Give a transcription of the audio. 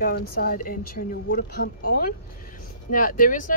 Go inside and turn your water pump on. Now there is no